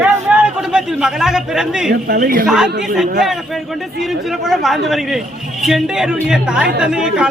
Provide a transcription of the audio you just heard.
ஏழ்மையான குடும்பத்தில் மகளாக பிறந்து காந்தி சத்யா என பெயர் கொண்டு சீரும் சிறப்புடன் வாழ்ந்து வருகிறேன். சென்று என்னுடைய தாய் தந்தையை.